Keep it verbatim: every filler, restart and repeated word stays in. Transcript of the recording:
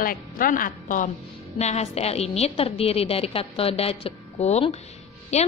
Elektron atom. Nah, H C L ini terdiri dari katoda cekung yang